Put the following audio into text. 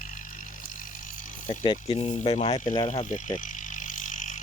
เด็กๆกินใบไม้ไปแล้วนะครับ เด็กๆ